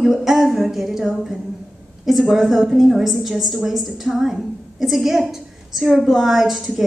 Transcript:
You ever get it open? Is it worth opening or is it just a waste of time? It's a gift, so you're obliged to get.